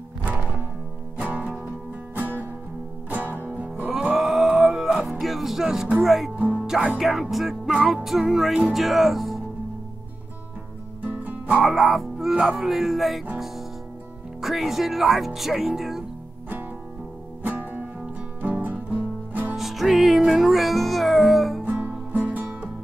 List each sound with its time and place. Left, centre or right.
1.1 s music: right
3.9 s music: centre
6.0 s speech: centre
6.3 s music: right
7.0 s speech: centre
11.0 s music: right
11.6 s speech: centre
14.4 s speech: centre
17.4 s music: right
19.5 s music: centre
21.6 s music: right